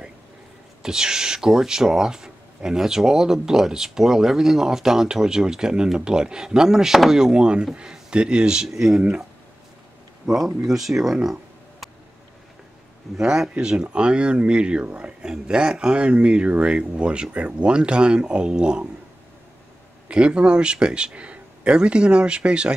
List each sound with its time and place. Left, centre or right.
0.8 s speech: centre
8.6 s speech: centre
10.3 s speech: centre
13.2 s speech: centre
20.1 s speech: right